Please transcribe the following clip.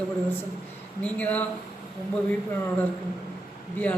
நீங்கள் தான் ரொம்ப விழிப்புணர்வோடு இருக்கணும். பி.